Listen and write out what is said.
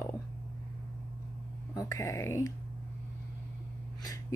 Okay.